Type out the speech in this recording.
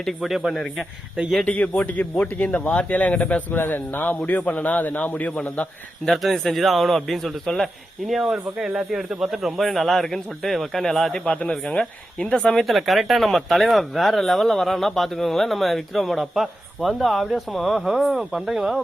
ஏட்டிக்கு போட்டியே பண்ணிருக்கீங்க. இந்த ஏட்டிக்கு போட்டிக்கு போட்டிக்கு இந்த வார்த்தையெல்லாம் என்கிட்ட பேசக்கூடாது. நான் முடிவு பண்ணனா அது நான் முடிவு பண்ணதான், இந்த இடத்துல நீ செஞ்சுதான் ஆகணும் அப்படின்னு சொல்லிட்டு சொல்ல, இனியா ஒரு பக்கம் எல்லாத்தையும் எடுத்து பார்த்துட்டு ரொம்ப நல்லா இருக்குன்னு சொல்லிட்டு உட்காந்து எல்லாத்தையும் பார்த்துன்னு இருக்காங்க. இந்த சமயத்துல கரெக்டா நம்ம தலைவன் வேற லெவல்ல வரான்னா பாத்துக்கோங்களேன். நம்ம விக்ரமோட அப்பா வந்து அப்படியே சும்மா பண்றீங்களா?